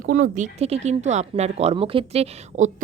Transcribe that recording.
কোনো দিক থেকে কিন্তু আপনার কর্মক্ষেত্রে।